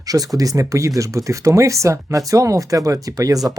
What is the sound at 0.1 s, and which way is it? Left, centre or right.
Speech, right.